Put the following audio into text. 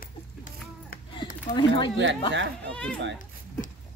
บ่แม่นห้อย เปื้อนซะ เอาขึ้นไป